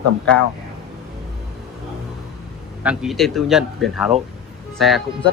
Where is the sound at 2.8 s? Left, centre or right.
Centre.